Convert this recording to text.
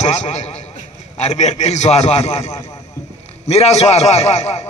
है, हर व्यक्ति स्वार्थी है, मेरा स्वार्थ है।